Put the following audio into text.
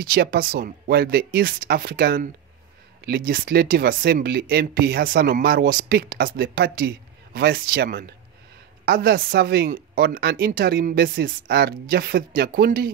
Chairperson, while the East African Legislative Assembly MP Hassan Omar was picked as the party vice chairman. Others serving on an interim basis are Japheth Nyakundi,